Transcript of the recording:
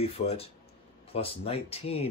Foot plus 19.